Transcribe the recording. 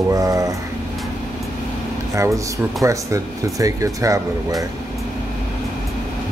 I was requested to take your tablet away.